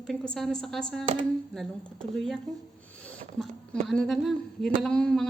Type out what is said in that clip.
Ko sana sa kasalan. Nalungkot tuloy ako. Ano na lang, yun na lang mga.